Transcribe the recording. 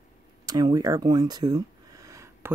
And we are going to put